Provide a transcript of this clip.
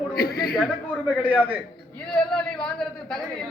எனக்கு உரிமை கிடையாது. இதெல்லாம் நீ வாங்குறதுக்கு தகுதி.